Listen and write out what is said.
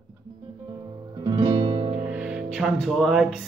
چند تا عکس.